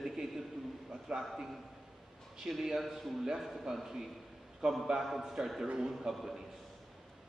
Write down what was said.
Dedicated to attracting Chileans who left the country to come back and start their own companies.